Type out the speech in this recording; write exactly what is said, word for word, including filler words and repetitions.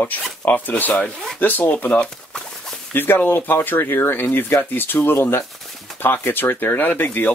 Off to the side. This will open up. You've got a little pouch right here, and you've got these two little net pockets right there. Not a big deal.